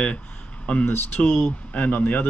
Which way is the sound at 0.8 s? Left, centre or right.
Left.